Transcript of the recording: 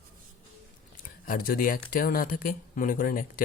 আর যদি একটাও না থাকে, মনে করেন একটা।